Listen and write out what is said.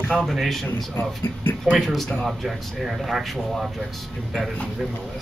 Combinations of pointers to objects and actual objects embedded within the list.